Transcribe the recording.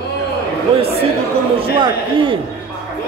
Conhecido como Joaquim.